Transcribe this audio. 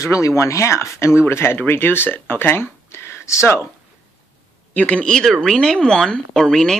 Really 1/2, and we would have had to reduce it, okay? So you can either rename one or rename